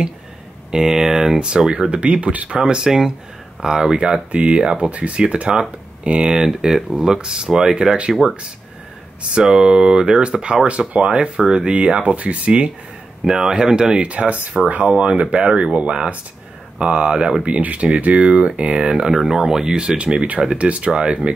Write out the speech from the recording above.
And so we heard the beep, which is promising. We got the Apple IIc at the top, and it looks like it actually works. So there's the power supply for the Apple IIc. Now, I haven't done any tests for how long the battery will last. That would be interesting to do, and under normal usage, maybe try the disk drive, make